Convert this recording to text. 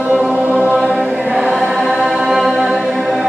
Lord.